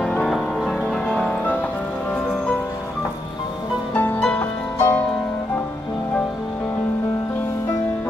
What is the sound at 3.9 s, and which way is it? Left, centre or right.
Music, left.